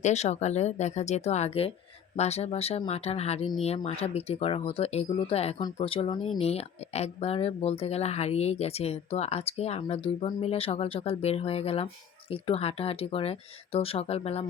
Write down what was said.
সকালে দেখা যেত আগে বাসায় বাসায় মাঠার হাঁড়ি নিয়ে মাঠা বিক্রি করা হতো, এগুলো তো এখন প্রচলনই নেই, একবারে বলতে গেলে হারিয়েই গেছে। তো আজকে আমরা দুই বোন মিলে সকাল সকাল বের হয়ে গেলাম একটু হাঁটাহাঁটি করে। তো সকালবেলা।